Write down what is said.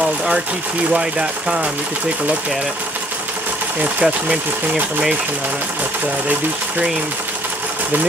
Called rtty.com. You can take a look at it. And it's got some interesting information on it, but they do stream the